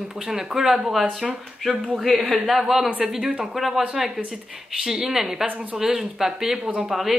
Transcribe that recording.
Une prochaine collaboration, je pourrai l'avoir. Donc cette vidéo est en collaboration avec le site Shein, elle n'est pas sponsorisée, je ne suis pas payée pour vous en parler.